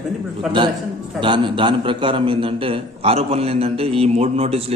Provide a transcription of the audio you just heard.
ఇప్పుడు further action start. దాని ప్రకారం ఏంటంటే, ఆరోపణలు ఏంటంటే ఈ మూడు నోటీసులు.